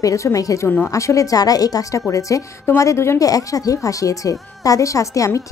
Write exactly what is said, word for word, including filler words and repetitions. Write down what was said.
পেরেছো মেঘের জন্য। আসলে যারা এই কাজটা করেছে তোমাদের দুজনকে একসাথেই ফাঁসিয়েছে, তাদের শাস্তি আমি।